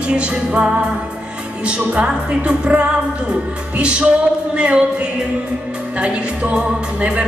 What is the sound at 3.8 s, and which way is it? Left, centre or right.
Music, right.